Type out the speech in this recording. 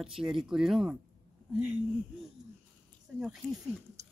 Rikurirunman. Señor jefe.